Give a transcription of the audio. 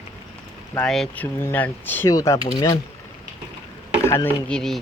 나의 주변만 치우다 보면 가는 길이.